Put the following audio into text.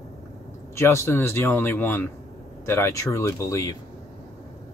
Justin is the only one that I truly believe.